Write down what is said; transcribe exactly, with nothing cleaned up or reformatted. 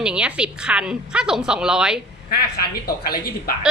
อย่างเงี้ยสิบคัน ค่าส่ง สองร้อย ห้าคันนี่ตกคันละยี่สิบบาท